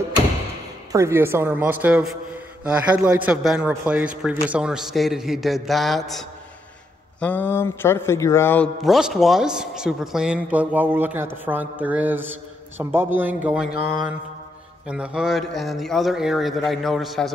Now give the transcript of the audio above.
Previous owner must have. Headlights have been replaced. Previous owner stated he did that. Try to figure out rust-wise, super clean, but while we're looking at the front, there is some bubbling going on in the hood, and then the other area that I noticed has